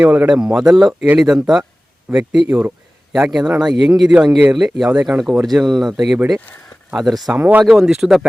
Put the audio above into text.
ಒಳಗಡೆ ಮೊದಲು ಹೇಳಿದಂಥ ವ್ಯಕ್ತಿ ಇವರು. ಯಾಕೆಂದರೆ ಅಣ್ಣ, ಹೆಂಗಿದೆಯೋ ಹಂಗೆ ಇರಲಿ, ಯಾವುದೇ ಕಾರಣಕ್ಕೂ ಒರಿಜಿನಲ್ನ ತೆಗಿಬೇಡಿ. ಅದರ ಸಮವಾಗಿ ಒಂದಿಷ್ಟುದ್ದ.